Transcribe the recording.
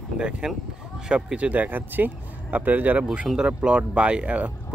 দেখেন সব কিছু দেখাচ্ছি। আপনারা যারা বসুন্ধরা প্লট বাই।